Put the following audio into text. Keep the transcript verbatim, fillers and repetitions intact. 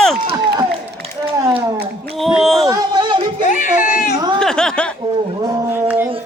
โอ้ โอ้โห